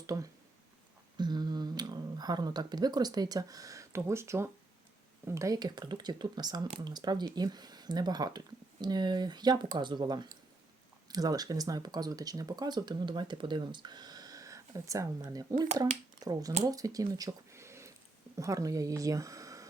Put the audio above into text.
Гарно так підвикористається, того що деяких продуктів тут насправді і небагато. Я показувала залишки, не знаю, показувати чи не показувати, ну давайте подивимось. Це у мене Ультра, Frozen Rose відтіночок. Гарно я її.